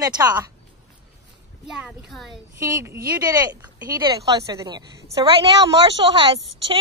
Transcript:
A tie. Yeah, because he did it closer than you. So right now Marshall has 2.